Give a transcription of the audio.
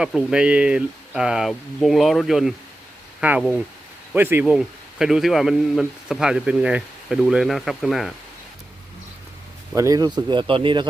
ปลูกใน วงล้อรถยนต์ 5 วงไว้4 วงใครดูซิว่ามันสภาพจะเป็นไงไปดูเลยนะครับข้างหน้า วันนี้รู้สึกตอนนี้นะค